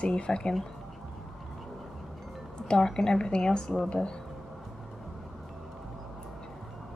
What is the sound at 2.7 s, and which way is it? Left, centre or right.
Speech, centre.